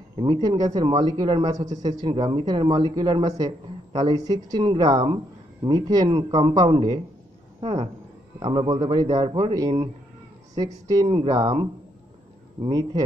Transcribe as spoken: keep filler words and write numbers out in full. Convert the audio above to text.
Methane গ্যাসের molecular mass হচ্ছে sixteen গ্রাম। মিথেনের molecular ম্যাসে তাহলে এই সিক্সটিন গ্রাম মিথেন কম্পাউন্ডে, হ্যাঁ, আমরা বলতে পারি therefore in sixteen gram methane.